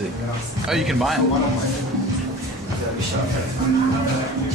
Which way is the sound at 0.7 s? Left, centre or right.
Centre.